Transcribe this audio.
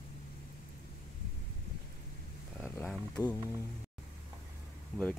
Pelampung. Balik.